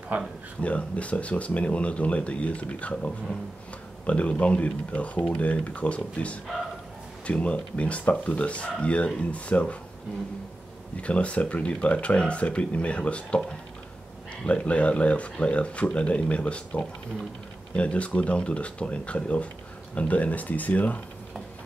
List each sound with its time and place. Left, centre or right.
0.1 s speech: right
0.6 s speech: left
11.0 s speech: left
14.4 s speech: left